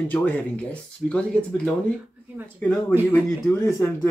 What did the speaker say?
Enjoy having guests because it gets a bit lonely. I can imagine. You know, when you do this, and.